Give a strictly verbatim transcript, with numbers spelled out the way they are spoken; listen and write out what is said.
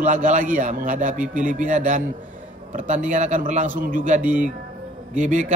Laga lagi ya menghadapi Filipina, dan pertandingan akan berlangsung juga di G B K.